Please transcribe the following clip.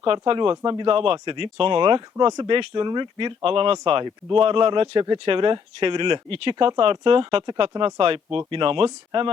Kartal Yuvası'ndan bir daha bahsedeyim. Son olarak burası 5 dönümlük bir alana sahip. Duvarlarla çepeçevre çevrili. 2 kat artı çatı katına sahip bu binamız. Hemen